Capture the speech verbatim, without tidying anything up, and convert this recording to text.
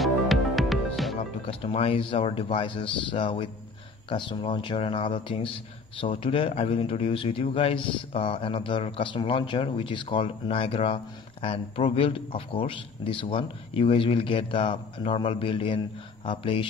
I love to customize our devices uh, with custom launcher and other things. So today I will introduce with you guys uh, another custom launcher which is called Niagara and Pro Build. Of course, this one you guys will get the normal build in uh, Play.